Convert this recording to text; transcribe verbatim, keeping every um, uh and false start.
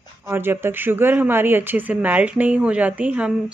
और जब तक शुगर हमारी अच्छे से मेल्ट नहीं हो जाती हम।